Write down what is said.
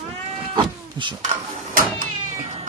よいしょ。